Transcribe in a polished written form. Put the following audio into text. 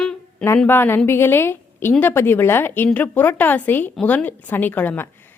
நண்பா நண்பிகளே, இந்த பதிவில் இன்று புரட்டாசி முதல் சனிக்கிழமை.